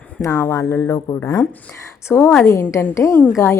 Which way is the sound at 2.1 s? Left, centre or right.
Left.